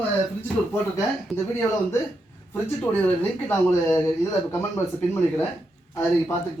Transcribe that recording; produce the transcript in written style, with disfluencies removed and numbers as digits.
Fridge tour போட்டிருக்கேன். இந்த வீடியோவில் வந்து ஃப்ரிட்ஜ் டூரோட லிங்க் நான் உங்களுக்கு இதில் கமெண்ட் பாக்ஸை பின் பண்ணிக்கிறேன். அதை நீங்கள் பார்த்துக்கலாம்.